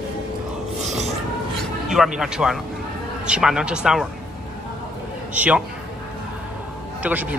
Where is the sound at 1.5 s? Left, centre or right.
Centre.